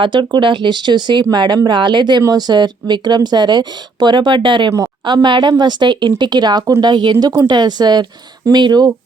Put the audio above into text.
రాథోడ్ కూడా లిస్ట్ చూసి, madam రాలేదేమో sir, Vikram సరే పొరపడ్డారేమో. ఆ మేడం వస్తే ఇంటికి రాకుండా ఎందుకుంటారు సార్ మీరు?